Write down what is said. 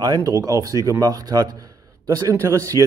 Eindruck auf Sie gemacht hat, das interessiert.